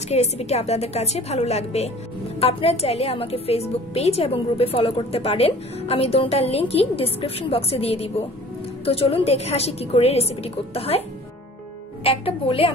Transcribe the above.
আজকের রেসিপিটি আপনাদের কাছে ভালো লাগবে। আপনারা চাইলে আমাকে ফেসবুক পেজ এবং গ্রুপে ফলো করতে পারেন। আমি দোনোটার লিঙ্কই ডিসক্রিপশন বক্সে দিয়ে দিব। তো চলুন দেখে আসি কি করে রেসিপিটি করতে হয়। একটা বলে।